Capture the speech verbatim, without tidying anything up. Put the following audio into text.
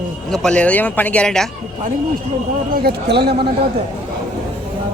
ఇంకా పల్లె ఏమైనా పని గ్యారంటీ? పని నువ్వు ఇష్టం. పిల్లల్ని ఏమన్నా అంటే.